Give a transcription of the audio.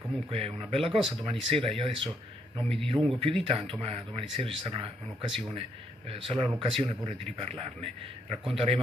Comunque è una bella cosa, domani sera, io adesso non mi dilungo più di tanto, ma domani sera ci sarà un'occasione, sarà l'occasione pure di riparlarne. Racconteremo.